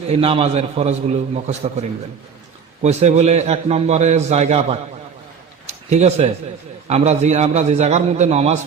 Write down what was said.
এই নামাজের ফরজগুলো মুখস্থ করে নেবেন। কইছে বলে 1 নম্বরে জায়গা পাক, ঠিক আছে। আমরা যে জায়গার মধ্যে নামাজ।